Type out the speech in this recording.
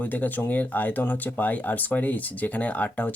চোঙের আয়তন হচ্ছে পাই আর স্কোয়ার এইচ, যেখানে আরটা হচ্ছে।